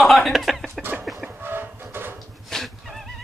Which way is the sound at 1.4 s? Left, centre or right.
Right.